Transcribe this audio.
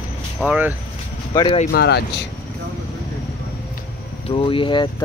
और बड़े भाई महाराज। तो ये है।